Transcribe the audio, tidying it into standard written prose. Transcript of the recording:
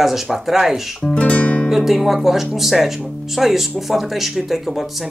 Casas para trás, eu tenho um acorde com sétima. Só isso, conforme está escrito aí que eu boto sempre.